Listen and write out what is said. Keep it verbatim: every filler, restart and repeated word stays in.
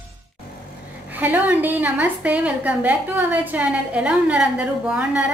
Hello అండి, నమస్తే, welcome back to our channel. ఎలా ఉన్నారు అందరూ, బాగున్నారా?